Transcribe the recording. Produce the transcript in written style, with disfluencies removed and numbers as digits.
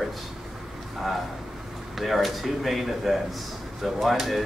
There are two main events. The one